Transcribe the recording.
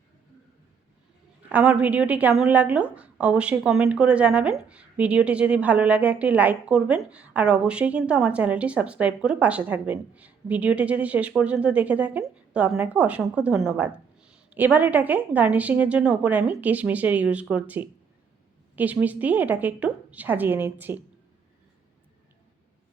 আমার ভিডিওটি কেমন লাগলো অবশ্যই কমেন্ট করে জানাবেন। ভিডিওটি যদি ভালো লাগে একটি লাইক করবেন, আর অবশ্যই কিন্তু আমার চ্যানেলটি সাবস্ক্রাইব করে পাশে থাকবেন। ভিডিওটি যদি শেষ পর্যন্ত দেখে থাকেন তো আপনাকে অসংখ্য ধন্যবাদ। এবার এটাকে গার্নিশিংয়ের জন্য ওপরে আমি কিশমিশের ইউজ করছি। কিশমিশ দিয়ে এটাকে একটু সাজিয়ে নিচ্ছি।